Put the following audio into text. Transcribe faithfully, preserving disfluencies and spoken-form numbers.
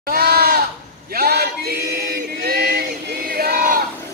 Για την υγεία!